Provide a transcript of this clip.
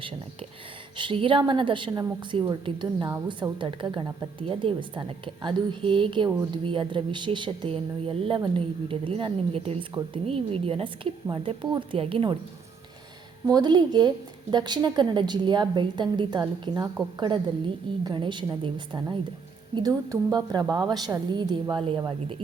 ದರ್ಶನಕ್ಕೆ. ಶ್ರೀರಾಮನ ದರ್ಶನ ಮುಗಿಸಿ ಹೊರಟಿದ್ದು ನಾವು ಸೌತಡ್ಕ ಗಣಪತಿಯ ದೇವಸ್ಥಾನಕ್ಕೆ. ಅದು ಹೇಗೆ ಹೋದ್ವಿ, ಅದರ ವಿಶೇಷತೆಯನ್ನು ಎಲ್ಲವನ್ನು ಈ ವಿಡಿಯೋದಲ್ಲಿ ನಾನು ನಿಮಗೆ ತಿಳಿಸ್ಕೊಡ್ತೀನಿ. ಈ ವಿಡಿಯೋನ ಸ್ಕಿಪ್ ಮಾಡದೆ ಪೂರ್ತಿಯಾಗಿ ನೋಡಿ. ಮೊದಲಿಗೆ ದಕ್ಷಿಣ ಕನ್ನಡ ಜಿಲ್ಲೆಯ ಬೆಳ್ತಂಗಡಿ ತಾಲೂಕಿನ ಕೊಕ್ಕಡದಲ್ಲಿ ಈ ಗಣೇಶನ ದೇವಸ್ಥಾನ ಇದೆ. ಇದು ತುಂಬ ಪ್ರಭಾವಶಾಲಿ ದೇವಾಲಯವಾಗಿದೆ.